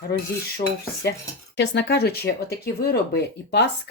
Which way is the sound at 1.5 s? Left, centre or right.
Left.